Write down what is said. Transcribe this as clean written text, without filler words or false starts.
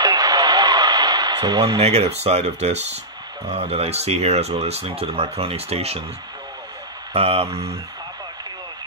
So one negative side of this that I see here as we're listening to the Marconi station.